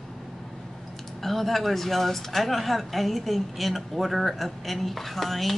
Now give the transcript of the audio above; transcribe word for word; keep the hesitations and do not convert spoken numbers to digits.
Oh, that was yellow. I don't have anything in order of any kind.